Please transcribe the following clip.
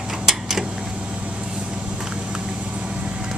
(no speech)